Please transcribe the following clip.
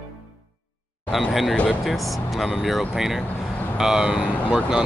I'm Henry Lipkus. I'm a mural painter. I'm working on